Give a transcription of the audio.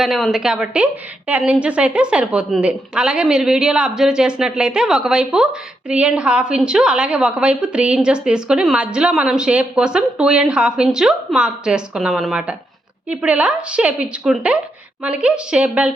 ఉంది కాబట్టి 10 ఇంచెస్ అయితే సరిపోతుంది. అలాగే మీరు వీడియోలో అబ్జర్వ్ చేసినట్లయితే ఒకవైపు 3.5 ఇంచు, అలాగే ఒకవైపు 3 ఇంచెస్ తీసుకుని మధ్యలో మనం షేప్ కోసం 2.5 ఇంచు మార్క్ చేసుకున్నాం అనమాట. ఇప్పుడు ఇలా షేప్ ఇచ్చుకుంటే మనకి షేప్ బెల్ట్.